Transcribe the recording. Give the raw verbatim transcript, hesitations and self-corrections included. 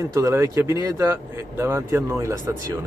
Della vecchia pineta e davanti a noi la stazione.